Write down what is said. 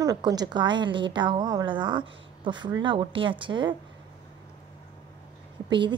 கொஞ்சம் காய லேட்டாகும், அவ்வளோதான். இப்போ ஃபுல்லாக ஒட்டியாச்சு. இப்போ இது.